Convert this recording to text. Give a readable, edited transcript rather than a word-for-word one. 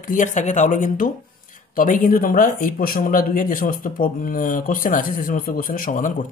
Clear থাকে তাহলে কিন্তু তবেই কিন্তু তোমরা এই প্রশ্নমালা 2-এর যে সমস্ত কোশ্চেন আছে সেই সমস্ত কোশ্চেনের সমাধান করতে।